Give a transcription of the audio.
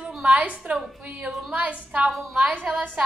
Mais tranquilo, mais calmo, mais relaxado.